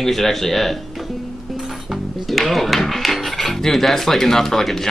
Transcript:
We should actually add. Let's do it all, man. Dude, that's like enough for like a giant.